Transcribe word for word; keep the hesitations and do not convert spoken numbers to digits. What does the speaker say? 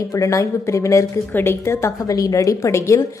புலனாய்வு பிரிவினருக்கு கிடைத்த தகவலின் அடிப்படையில்.